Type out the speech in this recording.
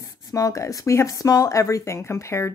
Small guys. We have small everything compared